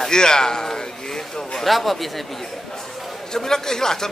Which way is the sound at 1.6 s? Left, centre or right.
Centre.